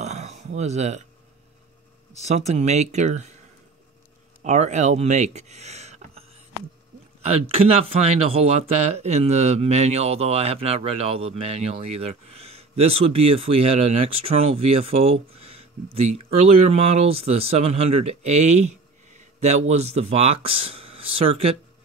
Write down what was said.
What is that? Something maker? RLMake. I could not find a whole lot that in the manual, although I have not read all the manual either. This would be if we had an external VFO. The earlier models, the 700A, that was the Vox circuit.